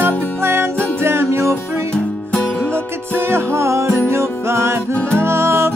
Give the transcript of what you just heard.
Up your plans and damn, you're free. Look into your heart and you'll find love.